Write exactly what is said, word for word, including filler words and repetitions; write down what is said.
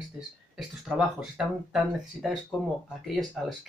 Estos, estos trabajos están tan necesitadas como aquellas a las.